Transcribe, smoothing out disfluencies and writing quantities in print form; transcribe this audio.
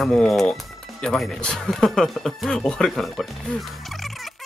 もう、やばいね。終わるかな、これ。